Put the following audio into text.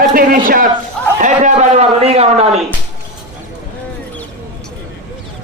విశాఖ హైదరాబాద్ వారు రెడీగా ఉండాలి.